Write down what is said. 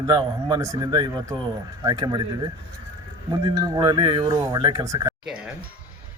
ಹುಮ್ಮನಸ್ಸಿನಿಂದ ಇವತ್ತು ಆಯ್ಕೆ ಮಾಡಿದ್ದೀವಿ. ಮುಂದಿನ ದಿನಗಳಲ್ಲಿ ಇವರು ಒಳ್ಳೆ ಕೆಲಸ.